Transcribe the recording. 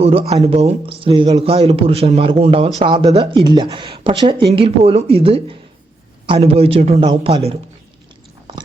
ഒരു അനുഭവം സ്ത്രീകൾക്കായാലും പുരുഷന്മാർക്കും ഉണ്ടാവാൻ സാധ്യത ഇല്ല. പക്ഷേ എങ്കിൽ പോലും ഇത് അനുഭവിച്ചിട്ടുണ്ടാവും പലരും.